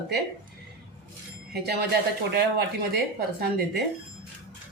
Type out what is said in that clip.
ह्याच्यामध्ये आता छोट्या वाटीमध्ये फरसाण देते.